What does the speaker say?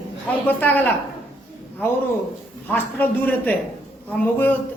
ಅವ್ರಿಗೆ ಗೊತ್ತಾಗಲ್ಲ, ಅವರು ಹಾಸ್ಪಿಟಲ್ ದೂರ ಇರುತ್ತೆ, ಆ ಮಗು.